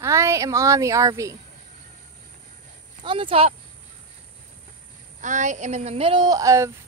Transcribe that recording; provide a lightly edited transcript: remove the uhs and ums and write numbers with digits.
I am on the RV. On the top. I am in the middle of